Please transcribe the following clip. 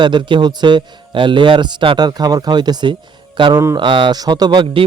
এদেরকে হচ্ছে layer starter খাবার খাওয়াইতেছি, কারণ শতভাগ ডিম।